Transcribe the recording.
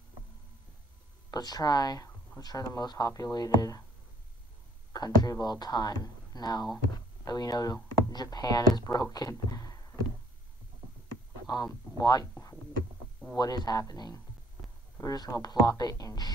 Let's try the most populated country of all time. Now that we know Japan is broken. What is happening? We're just gonna plop it in.